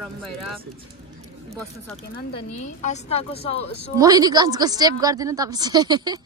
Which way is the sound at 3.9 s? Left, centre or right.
Centre.